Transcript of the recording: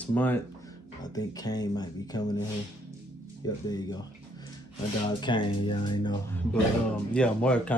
Month. I think Kane might be coming in here. Yep, there you go. My dog Kane, yeah, I know. But yeah, more.